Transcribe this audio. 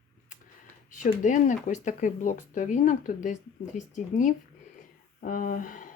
Щоденник, ось такий блок сторінок, тут десь 200 днів.